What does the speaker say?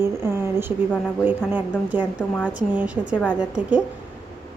Recipe বানাবো। এখানে একদম জ্যান্ত মাছ নিয়ে এসেছে বাজার থেকে।